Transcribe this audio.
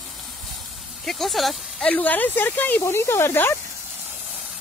Qué cosa, el lugar es cerca y bonito, ¿verdad?